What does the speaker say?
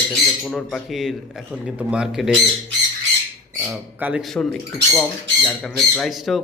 যে কোনোর পাখির এখন কিন্তু মার্কেটে কালেকশন একটু কম, যার কারণে প্রাইসটাও।